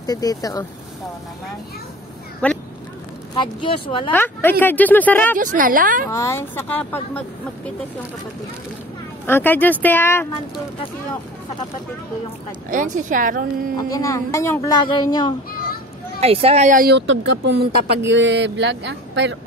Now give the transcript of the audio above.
Dito, oh. Ikaw naman. Wala. Kadyos, wala. Ha? Ay, kadyos masarap. Kadyos na lang. Ay, saka pag magpitas yung kapatid ko. Ang kadyos, te, ah. Man ko kasi yung sa kapatid ko yung kadyos. Ayan si Sharon. Okay na. Ano yung vlogger nyo? Ay, sa YouTube ka pumunta pag vlog ah. Pero